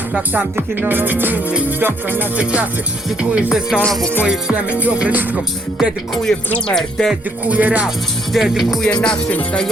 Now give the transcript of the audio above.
Tak tamtych i rodzinnych, w domkach nasze czasy. Dziękuję, że znowu pojedziemy i ograniczką. Dedykuję w numer, dedykuję rap, dedykuję naszym znajomym.